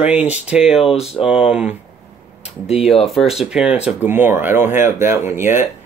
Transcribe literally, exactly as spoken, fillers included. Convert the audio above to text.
Strange Tales, um, the uh, first appearance of Gamora. I don't have that one yet.